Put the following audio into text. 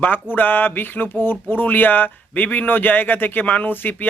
বাঁকুড়া, বিষ্ণুপুর, পুরুলিয়া বিভিন্ন জায়গা থেকে মানুষ সিপি।